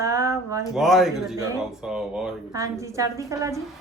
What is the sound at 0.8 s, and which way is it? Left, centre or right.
A woman's voice, centre.